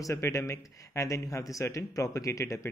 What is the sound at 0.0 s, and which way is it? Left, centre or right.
Speech, left.